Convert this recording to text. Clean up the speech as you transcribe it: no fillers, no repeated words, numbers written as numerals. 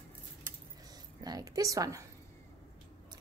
Like this one.